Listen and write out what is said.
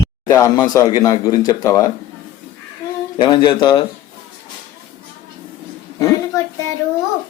హనుమాన్ స్వామికి నా గురించి చెప్తావా? ఏమని చెప్తావు? కొట్టారు.